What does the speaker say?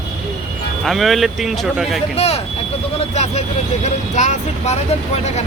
আমি হইলে 300 টাকায় কিনি। না, একটা দোকানে যাচাই করে যেখানে যা আছে বাড়াই দেন, কয় টাকা।